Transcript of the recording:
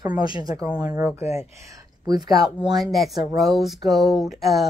Promotions are going real good. We've got one that's a rose gold.